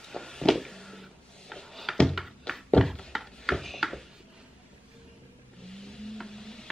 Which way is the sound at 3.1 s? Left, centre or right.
Centre.